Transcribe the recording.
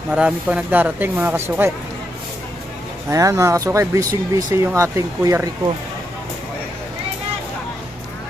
Marami pang nagdarating, mga kasuke. Ayan, mga kasuke, busy busy yung ating Kuya Rico.